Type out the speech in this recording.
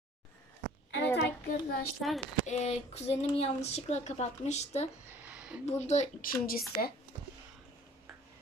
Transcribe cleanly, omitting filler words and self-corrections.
Evet arkadaşlar, kuzenim yanlışlıkla kapatmıştı. Bu da ikincisi.